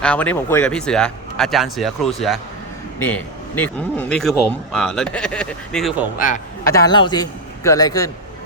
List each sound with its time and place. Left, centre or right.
0.0 s a man's voice: centre
6.1 s a man's voice: left
6.7 s a man's voice: centre